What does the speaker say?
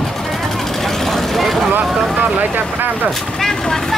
កុំលាត់តឥឡូវចាប់ផ្ដើមទៅ។